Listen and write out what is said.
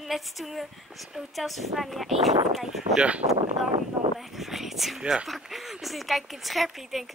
Met toen we Hotel Safrania 1 gingen kijken. Ja. Dan ben ik vergeten te pakken. Dus nu kijk ik in het schermpje. Ik denk,